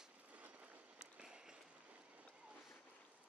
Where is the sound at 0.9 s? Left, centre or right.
Centre.